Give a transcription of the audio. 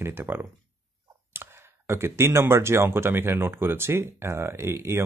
নিতে পারো। ওকে, 3 নম্বর যে অঙ্কটা আমি এখানে নোট করেছি, এই